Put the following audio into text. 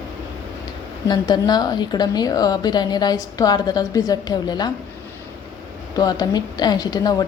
नंतर ना इकडं मी बिर्याणी राईस तो अर्धा तास भिजत ठेवलेला, तो आता मी 80 ते 90.